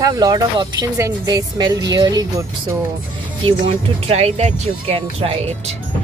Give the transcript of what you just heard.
Have a lot of options and they smell really good. So if you want to try that, you can try it.